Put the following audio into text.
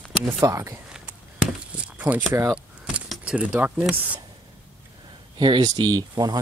In the fog. Just point you out to the darkness. Here is the